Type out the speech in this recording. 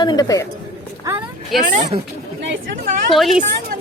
നിന്റെ പേര്? Yes. Police.